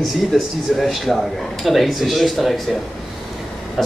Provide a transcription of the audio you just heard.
Sie, dass diese Rechtslage Ja, da hilft uns Österreich sehr.